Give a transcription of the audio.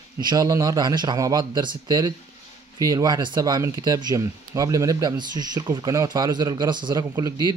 إن شاء الله النهاردة هنشرح مع بعض الدرس الثالث في الوحدة السابعة من كتاب جيم. وقبل ما نبدأ ما تنسوش تشتركوا في القناة وتفعلوا زر الجرس ليصلكم كل جديد.